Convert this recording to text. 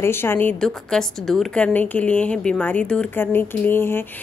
परेशानी, दुख कष्ट दूर करने के लिए है, बीमारी दूर करने के लिए है।